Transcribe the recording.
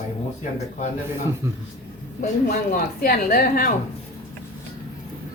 หูเซียนไปก่อนได้อพี่น้อง เบิ่งหัวงอกเสี้ยนเลยเฮา